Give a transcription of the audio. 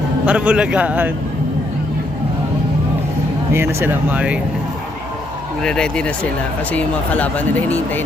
Para bulagaan. Ayan na sila, Mario. Nagre-ready na sila kasi yung mga kalaban nila hinihintay.